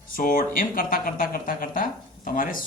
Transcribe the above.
16, એમ કરતા કરતા કરતા કરતા તમારે.